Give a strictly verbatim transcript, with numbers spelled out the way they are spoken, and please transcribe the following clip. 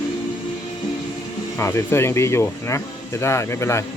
อ่าเซ็นเซอร์ยังดีอยู่นะ จะได้ไม่เป็นไร